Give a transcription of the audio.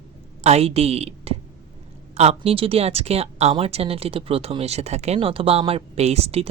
I did. আপনি যদি আজকে আমার চ্যানেলটিতে প্রথম এসে থাকেন অথবা আমার পেজটিতে।